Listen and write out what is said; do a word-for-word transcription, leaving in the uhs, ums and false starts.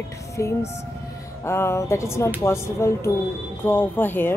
Flames, uh, that is not possible to draw over here.